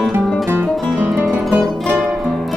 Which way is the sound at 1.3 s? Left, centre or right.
Right.